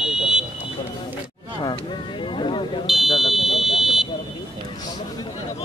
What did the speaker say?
हाँ।